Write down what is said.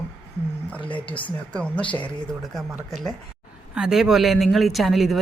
റിലേറ്റീവ്സിനും ഒക്കെ ഒന്ന് ഷെയർ ചെയ്ത് കൊടുക്കാൻ മറക്കല്ലേ. അതേപോലെ നിങ്ങൾ ഈ ചാനൽ ഇതുവരെ